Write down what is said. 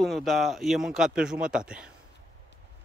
Unul, dar e mâncat pe jumătate.